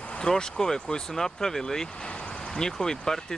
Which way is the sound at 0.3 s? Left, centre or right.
Centre.